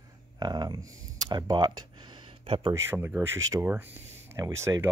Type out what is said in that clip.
I bought peppers from the grocery store, and we saved